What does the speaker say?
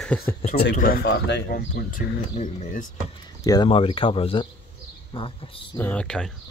2.5 newton. 1.2 newton meters. Yeah, that might be the cover, is it? No, that's, Oh, okay.